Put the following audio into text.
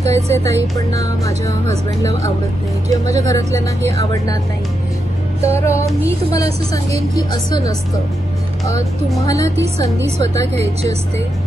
शिकायचं आहे ताई, पण ना माझ्या हजबंडला आवडत नाही किंवा माझ्या घरातल्यांना हे आवडणार नाही. तर मी तुम्हाला असं सांगेन की असं नसतं. तुम्हाला ती संधी स्वतः घ्यायची असते.